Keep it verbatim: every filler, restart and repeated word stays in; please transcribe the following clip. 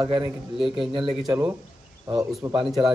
कह रहे हैं कि लेके इंजन लेके चलो, उसमें पानी चला।